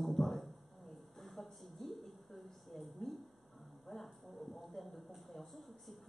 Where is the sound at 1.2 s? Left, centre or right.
Centre.